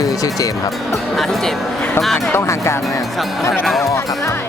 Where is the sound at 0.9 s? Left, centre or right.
Centre.